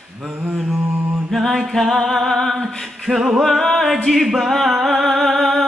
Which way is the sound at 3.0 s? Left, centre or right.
Centre.